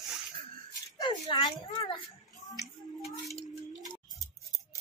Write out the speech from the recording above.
लाग्यो मलाई।